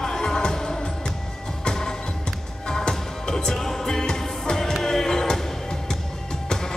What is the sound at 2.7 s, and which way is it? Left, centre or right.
Music, centre.